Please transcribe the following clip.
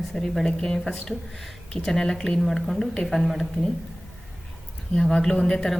ಸರಿ, ಬೆಳಗ್ಗೆ first ಕಿಚನೆಲ್ಲ clean ಮಾಡಿಕೊಂಡು ಟಿಫನ್ ಮಾಡ್ತೀನಿ. ಯಾವಾಗಲೂ ಒಂದೇ ಥರ.